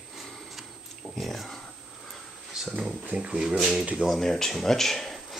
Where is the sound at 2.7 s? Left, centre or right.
Right.